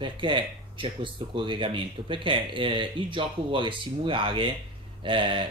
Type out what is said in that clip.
Perché c'è questo collegamento? Perché il gioco vuole simulare